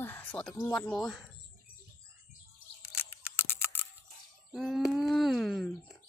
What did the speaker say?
ស្រក់ទឹកមាត់មក។